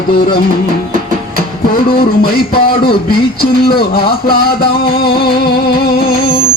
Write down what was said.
దూరం కోడూరు మైపాడు బీచుల్లో ఆహ్లాదం.